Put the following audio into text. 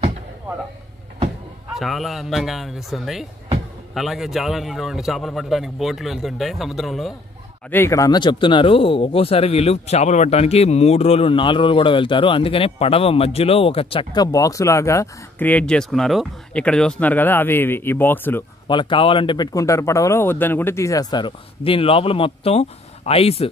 చాలా అందంగా అనిపిస్తుంది. అలాగే జాలర్లు చూడండి, చేపలు పట్టడానికి బోట్లు వెళ్తుంటాయి సముద్రంలో. అదే ఇక్కడ అన్న చెప్తున్నారు, ఒక్కోసారి వీళ్ళు చేపలు పట్టడానికి 3 రోజులు 4 రోజులు కూడా వెళ్తారు. అందుకనే పడవ మధ్యలో ఒక చెక్క బాక్స్ లాగా క్రియేట్ చేసుకున్నారు. ఇక్కడ చూస్తున్నారు కదా, అవి ఇవి ఈ బాక్సులు. వాళ్ళకి కావాలంటే పెట్టుకుంటారు పడవలో, వద్దనుకుంటే తీసేస్తారు. దీని లోపల మొత్తం ఐస్.